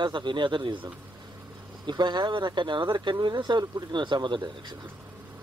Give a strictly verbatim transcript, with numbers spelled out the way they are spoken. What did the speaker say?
Of any other reason. If I have an, another convenience, I will put it in some other direction.